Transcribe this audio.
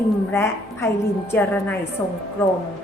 และไพลินเจรไนยทรงกรม